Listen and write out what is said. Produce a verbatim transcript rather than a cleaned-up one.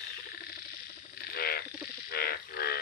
(no speech)